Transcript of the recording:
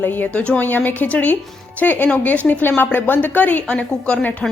લઈએ. તો જો અહીંયા મેં ખીચડી છે એનો ગેસની ફ્લેમ આપણે બંધ કરી અને કુકરને ઠંડુ.